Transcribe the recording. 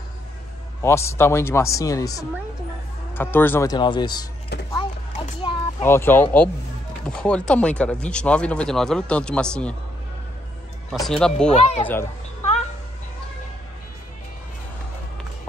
Nossa, o tamanho de massinha, Alice. Tamanho de massinha. R$14,99 esse. Olha, é de Ó, aqui, ó, ó, olha o tamanho, cara. R$29,99. Olha o tanto de massinha. Massinha da boa, rapaziada.